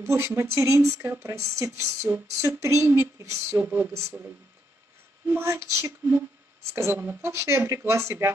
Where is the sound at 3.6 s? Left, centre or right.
Right.